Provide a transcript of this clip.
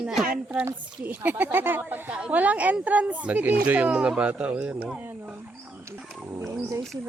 Entrance fee. Walang entrance fee dito. Nag-enjoy ang mga bata. Oh, ayan, oh. Ayan o. Enjoy sila.